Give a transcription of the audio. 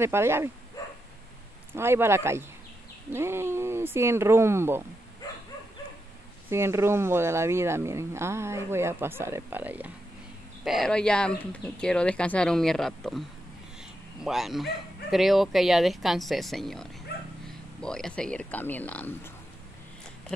Para allá, ¿ve? Ahí va la calle. Sin rumbo. Sin rumbo de la vida, miren. Ay, voy a pasar para allá. Pero ya quiero descansar un mi rato. Bueno, creo que ya descansé, señores. Voy a seguir caminando.